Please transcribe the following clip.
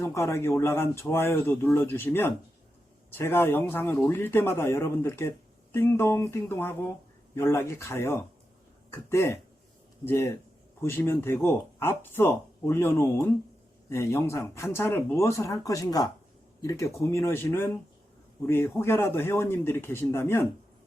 손가락이 올라간 좋아요도 눌러주시면 제가 영상을 올릴 때마다 여러분들께 띵동 띵동 하고 연락이 가요. 그때 이제 보시면 되고, 앞서 올려놓은 영상 반찬을 무엇을 할 것인가 이렇게 고민하시는 우리 혹여라도 회원님들이 계신다면